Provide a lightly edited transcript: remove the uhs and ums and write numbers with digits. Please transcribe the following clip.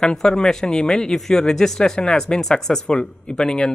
Confirmation email if your registration has been successful. இப்போ நீங்கள்.